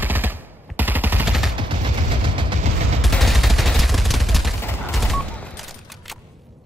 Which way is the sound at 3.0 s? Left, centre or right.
Centre.